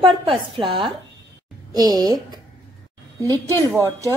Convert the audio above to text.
Purpose flour, egg, little water.